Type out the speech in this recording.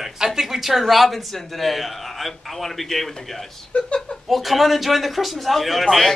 I think we turned Robinson today. Yeah, I want to be gay with you guys. Well, come on and join the Christmas outfit You know what I mean?